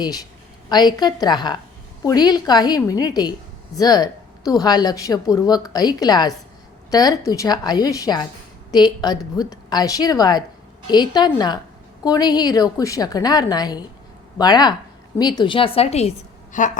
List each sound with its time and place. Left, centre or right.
0.0 s a woman's voice: centre; by 16.7 s left